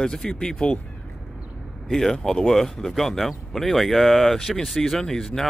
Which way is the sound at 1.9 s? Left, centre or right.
Centre.